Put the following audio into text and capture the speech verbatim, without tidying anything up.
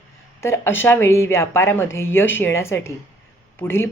तर अशा वेळी व्यापारामध्ये यश येण्यासाठी पुढील.